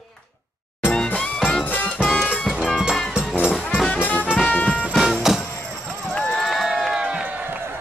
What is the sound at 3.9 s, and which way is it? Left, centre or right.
Music, left.